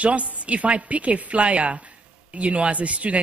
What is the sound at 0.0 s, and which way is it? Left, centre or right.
A woman's voice, right.